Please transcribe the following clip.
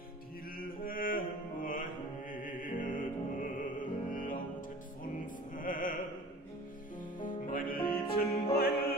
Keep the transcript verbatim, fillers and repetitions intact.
Die Lämmerherde lautet von fern, mein Liebchen, mein